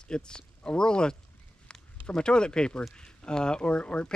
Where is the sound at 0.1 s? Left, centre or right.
Left.